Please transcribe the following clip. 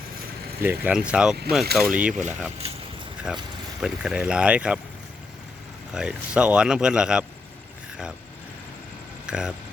เลขหลานสาวเมืองเกาหลีเพิ่นล่ะครับ ครับเพิ่นก็ได้หลายครับ ก็สะอ่อนน้ำเพิ่นล่ะครับ ครับ ครับ